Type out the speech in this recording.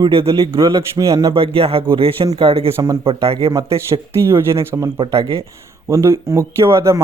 ವಿಡಿಯೋದಲ್ಲಿ ಗೃಹಲಕ್ಷ್ಮಿ, ಅನ್ನಭಾಗ್ಯ ಹಾಗೂ ರೇಷನ್ ಕಾರ್ಡ್ಗೆ ಸಂಬಂಧಪಟ್ಟ ಹಾಗೆ ಮತ್ತು ಶಕ್ತಿ ಯೋಜನೆಗೆ ಸಂಬಂಧಪಟ್ಟ ಹಾಗೆ ಒಂದು ಮುಖ್ಯವಾದ.